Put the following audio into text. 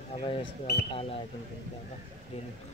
अब यसको अब तालो आयो कुन कुनको अब लिने।